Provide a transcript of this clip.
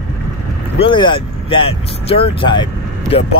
Really that stir type, the